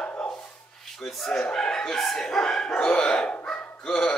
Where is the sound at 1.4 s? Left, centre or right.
Centre.